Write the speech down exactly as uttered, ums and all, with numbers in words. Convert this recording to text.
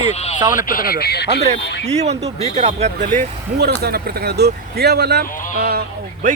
ಸಾವನ್ನಪ್ಪಿರ್ತಕ್ಕಂಥದ್ದು. ಅಂದರೆ ಈ ಒಂದು ಭೀಕರ ಅಪಘಾತದಲ್ಲಿ ಮೂವರು ಸಾವನ್ನಪ್ಪಿರ್ತಕ್ಕಂಥದ್ದು. ಕೇವಲ ಬೈಕ್.